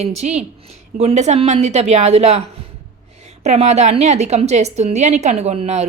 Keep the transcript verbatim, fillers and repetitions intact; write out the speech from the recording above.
పెంచి గుండె సంబంధిత వ్యాధుల ప్రమాదాన్ని అధికం చేస్తుంది అని కనుగొన్నారు.